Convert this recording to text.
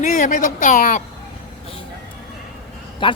นี่ไม่ต้องกราบ